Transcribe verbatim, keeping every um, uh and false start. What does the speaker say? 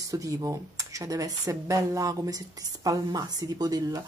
Tipo, cioè deve essere bella come se ti spalmassi tipo del.